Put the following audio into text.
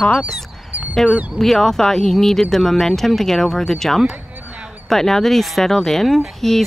Hops. We all thought he needed the momentum to get over the jump, but now that he's settled in, he's